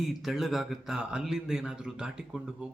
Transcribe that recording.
ತೆಳ್ಳಗಾಗುತ್ತಾ, ಅಲ್ಲಿಂದ ಏನಾದರೂ ದಾಟಿಕೊಂಡು ಹೋಗ.